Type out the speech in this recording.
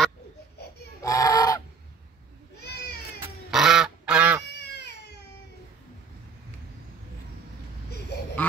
(no speech)